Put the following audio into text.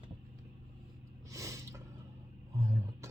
От.